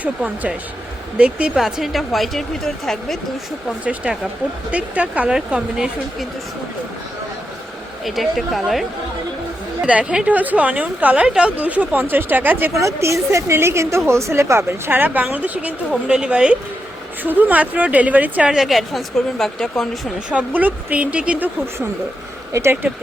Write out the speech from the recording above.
250। দেখতেই পাচ্ছেন, এটা হোয়াইটের ভিতর থাকবে, 250 টাকা। প্রত্যেকটা কালার কম্বিনেশন কিন্তু সুন্দর। এটা একটা কালার দেখেন, এটা হচ্ছে অনিয়ন কালার, এটাও 250 টাকা। যে কোনো তিন সেট নিলেই কিন্তু হোলসেলে পাবেন। সারা বাংলাদেশে কিন্তু হোম ডেলিভারি, শুধুমাত্র ডেলিভারি চার্জ আগে অ্যাডভান্স করবেন, বাকিটা কন্ডিশনে। সবগুলো প্রিন্টই কিন্তু খুব সুন্দর। এটা একটা।